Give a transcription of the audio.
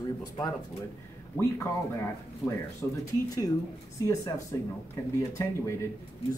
Cerebrospinal fluid. We call that FLAIR. So the T2 CSF signal can be attenuated using